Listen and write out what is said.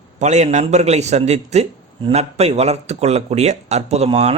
பழைய நண்பர்களை சந்தித்து நட்பை வளர்த்து கொள்ளக்கூடிய அற்புதமான.